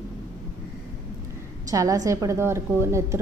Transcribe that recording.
చాలాసేపటి వరకు నెత్తురు.